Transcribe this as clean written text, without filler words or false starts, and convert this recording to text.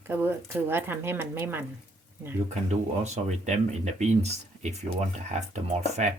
ก็คือว่าทำให้มันไม่มัน You can do also with them in the beans if you want to have the more fat.